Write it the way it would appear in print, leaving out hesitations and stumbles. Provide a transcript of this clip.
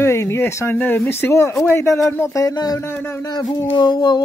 Yes, I know, Missy. Oh, wait, no, no, not there. No, no, no, no. Whoa, whoa, whoa.